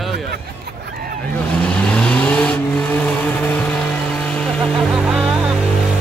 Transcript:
Hell yeah. There you go.